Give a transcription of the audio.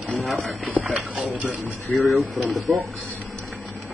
Now I put back all the material from the box.